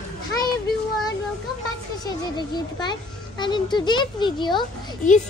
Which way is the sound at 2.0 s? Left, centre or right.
Centre.